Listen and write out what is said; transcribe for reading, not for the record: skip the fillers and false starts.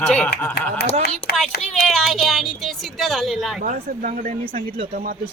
ही पाचवी वेळ आहे आणि ते सिद्ध झालेलं आहे. बाळासाहेब दांगड यांनी सांगितलं होतं मातोश्री.